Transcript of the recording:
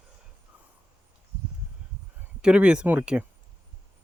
എനിക്കൊരു പീസ് മുറിക്കുക.